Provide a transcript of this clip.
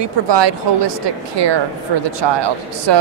We provide holistic care for the child. So.